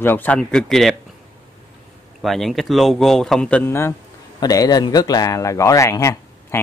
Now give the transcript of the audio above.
Màu xanh cực kỳ đẹp. Và những cái logo thông tin đó, nó để lên rất là rõ ràng ha. Hàng.